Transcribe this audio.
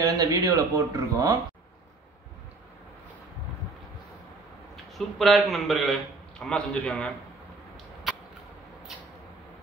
இந்த வீடியோவில் போட்டிருக்கோம். சூப்பராக இருக்கு நண்பர்களே, அம்மா செஞ்சுருக்காங்க.